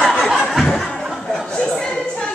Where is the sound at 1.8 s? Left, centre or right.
Centre.